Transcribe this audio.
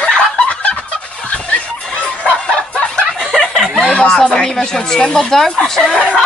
Nee, was dat dan niet meer een soort zwembadduik of zo?